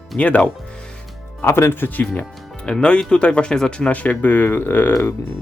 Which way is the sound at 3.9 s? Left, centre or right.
Left.